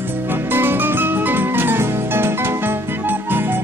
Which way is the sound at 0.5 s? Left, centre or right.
Right.